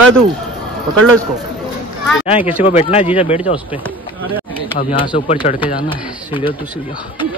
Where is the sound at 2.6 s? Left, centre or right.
Centre.